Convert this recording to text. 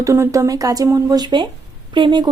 নতুন উদ্যমে কাজে মন বসবে। প্রেমে।